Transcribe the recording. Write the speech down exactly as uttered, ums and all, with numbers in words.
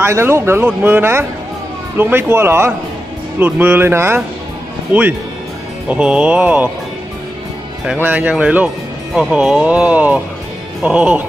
ายนะลูกเดี๋ยวหลุดมือนะ ลูกไม่กลัวเหรอ หลุดมือเลยนะ อุ้ย โอ้โห แข็งแรงยังเลยลูกโอ้โห โอ้โห